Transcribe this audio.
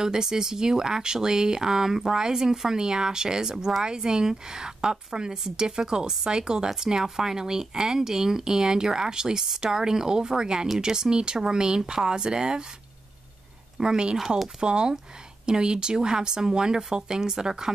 So this is you actually rising from the ashes, rising up from this difficult cycle that's now finally ending, and you're actually starting over again. You just need to remain positive, remain hopeful. You know, you do have some wonderful things that are coming.